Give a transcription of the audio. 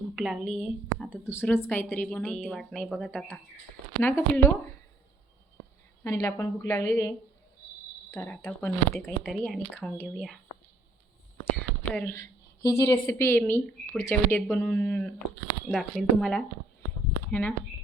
भूक लागली आहे, आता दुसरंच काहीतरी बनवते, वाट नाही बघत आता ना का पिल्लू. आणि पण भूक लागलेली आहे, तर आता बनवते काहीतरी आणि खाऊन घेऊया. तर ही जी रेसिपी आहे मी पुढच्या व्हिडिओत बनवून दाखवेल तुम्हाला, है ना.